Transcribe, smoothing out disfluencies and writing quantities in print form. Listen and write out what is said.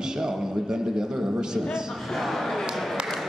Michelle, and we've been together ever since.